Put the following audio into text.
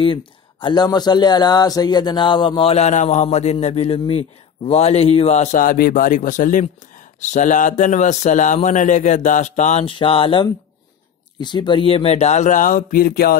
अल्लाहुम्मा सल्ली अला सय्यदना व मौलाना मुहम्मदिन नबील उम्मी वालिही व सहाबी बारिक वसल्लम सलातन व सलामन अलैका। दास्तान शाह आलम, इसी पर ये मैं डाल रहा हूँ। पीर क्या।